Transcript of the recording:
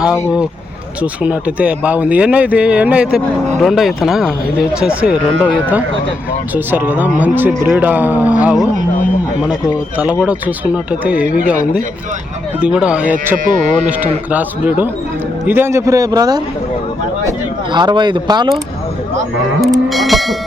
ఆవు చూసుకున్నట్టయితే బాగుంది. ఎన్నో ఇది? ఎన్నో అయితే? రెండో ఈతనా? ఇది వచ్చేసి రెండో ఈత. చూశారు కదా, మంచి బ్రీడ్ ఆవు. మనకు తల కూడా చూసుకున్నట్టయితే హెవీగా ఉంది. ఇది కూడా HF Holstein cross breed. ఇదేం చెప్పిరే బ్రదర్? 65. పాలు?